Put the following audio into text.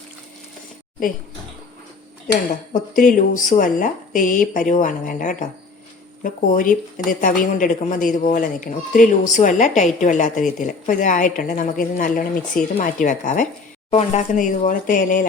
ഇത് കണ്ടോ, ഒത്തിരി ലൂസും അല്ല, ഈ പരുവാണ് വേണ്ട കേട്ടോ. നമ്മൾ കോരി ഇത് തവിയും കൊണ്ട് എടുക്കുമ്പോൾ ഇത് ഇതുപോലെ നിൽക്കണം. ഒത്തിരി ലൂസും അല്ല ടൈറ്റും അല്ലാത്ത രീതിയിൽ. അപ്പോൾ ഇതായിട്ടുണ്ട്. നമുക്കിത് നല്ലോണം മിക്സ് ചെയ്ത് മാറ്റി വെക്കാവേ. ഇപ്പോൾ ഉണ്ടാക്കുന്ന ഇതുപോലത്തെ ഇലയിൽ.